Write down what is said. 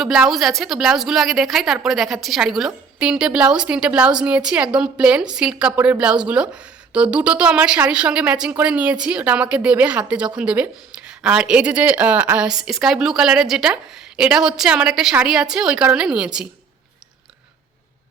Blouse আছে, তো ব্লাউজগুলো আগে দেখাই, তারপরে দেখাচ্ছি শাড়িগুলো। তিনটে ব্লাউজ নিয়েছি, একদম প্লেন সিল্ক কাপড়ের ব্লাউজগুলো। তো দুটো তো আমার শাড়ির সঙ্গে ম্যাচিং করে নিয়েছি, ওটা আমাকে দেবে হাতে যখন দেবে। আর এই যে যে স্কাই ব্লু কালারের যেটা, এটা হচ্ছে আমার একটা শাড়ি আছে, ওই কারণে নিয়েছি।